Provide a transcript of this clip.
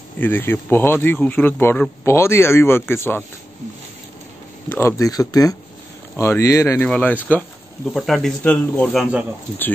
ये देखिए बहुत ही खूबसूरत बॉर्डर, बहुत ही हैवी वर्क के साथ आप देख सकते हैं। और ये रहने वाला इसका दुपट्टा डिजिटल ऑर्गांजा का। जी।